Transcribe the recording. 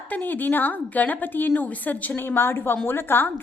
10ನೇ ದಿನ ಗಣಪತಿಯನ್ನು ವಿಸರ್ಜನೆ ಮಾಡುವ ಮೂಲಕ.